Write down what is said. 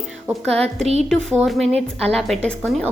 ఒక 3 to 4 minutes అలా పెట్టేసుకొని.